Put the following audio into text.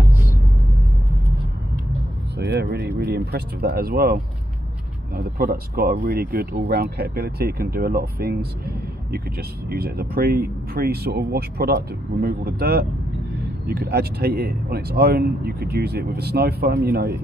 So yeah, really, really impressed with that as well. You know, the product's got a really good all-round capability. It can do a lot of things. You could just use it as a pre sort of wash product to remove all the dirt. You could agitate it on its own. You could use it with a snow foam. You know,